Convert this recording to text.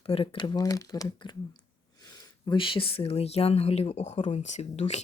Перекриваю, перекриваю. Вищі сили, янголів, охоронців, духів.